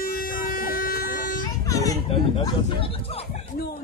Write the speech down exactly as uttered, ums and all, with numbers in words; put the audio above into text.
No.